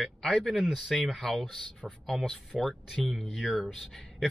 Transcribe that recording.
I've been in the same house for almost 14 years. If